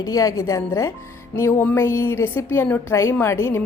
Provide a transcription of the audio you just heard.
ರೆಡಿಯಾಗಿದೆ. ಅಂದರೆ ನೀವು ಒಮ್ಮೆ ಈ ರೆಸಿಪಿಯನ್ನು ಟ್ರೈ ಮಾಡಿ.